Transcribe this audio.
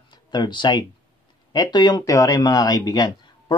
third side. Ito yung theorem, mga kaibigan.